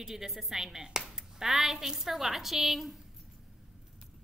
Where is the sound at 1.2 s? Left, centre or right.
Centre.